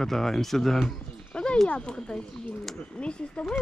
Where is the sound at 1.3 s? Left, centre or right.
Left.